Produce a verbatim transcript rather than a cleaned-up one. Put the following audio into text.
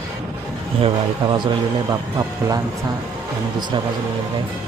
हे बघा, एका बाजूला लिहिलं आहे बाप्पा फुलांचा आणि दुसऱ्या बाजूला लिहिलं आहे.